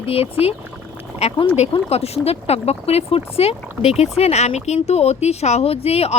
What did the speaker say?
দিয়েছি। এখন দেখুন কত সুন্দর টকবক করে ফুটছে। দেখেছেন, আমি কিন্তু অতি সহজেই।